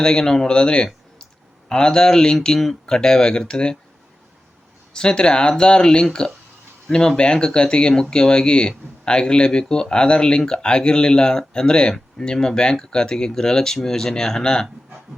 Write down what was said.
ನಾವು ನೋಡೋದಾದರೆ, ಆಧಾರ್ ಲಿಂಕಿಂಗ್ ಕಡ್ಡಾಯವಾಗಿರ್ತದೆ. ಸ್ನೇಹಿತರೆ, ಆಧಾರ್ ಲಿಂಕ್ ನಿಮ್ಮ ಬ್ಯಾಂಕ್ ಖಾತೆಗೆ ಮುಖ್ಯವಾಗಿ ಆಗಿರಲೇಬೇಕು. ಆಧಾರ್ ಲಿಂಕ್ ಆಗಿರಲಿಲ್ಲ ಅಂದರೆ ನಿಮ್ಮ ಬ್ಯಾಂಕ್ ಖಾತೆಗೆ ಗೃಹಲಕ್ಷ್ಮಿ ಯೋಜನೆಯ ಹಣ.